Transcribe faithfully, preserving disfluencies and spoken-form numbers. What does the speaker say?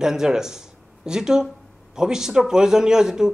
Dangerous, যিটো ভৱিষ্যতৰ প্ৰয়োজনীয় যিটো।